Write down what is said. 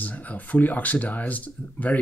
Fully oxidized, very